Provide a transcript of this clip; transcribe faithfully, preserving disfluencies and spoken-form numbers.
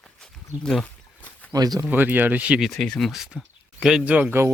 જો ઓય જો વરિયાળી શીવી થઈ છે મસ્ત. કઈ જો ઘઉં.